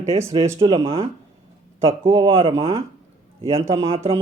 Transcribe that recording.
శ్రేష్ఠులమా, తక్కువ వారమా? ఎంత మాత్రము.